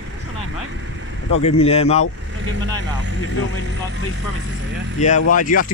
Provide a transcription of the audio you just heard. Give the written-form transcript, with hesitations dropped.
What's your name, mate? I don't give my name out. Don't give my name out. You're filming like these premises here, yeah? Yeah, why do you have to